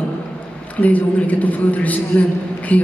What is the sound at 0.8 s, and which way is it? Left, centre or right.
A woman's voice, left.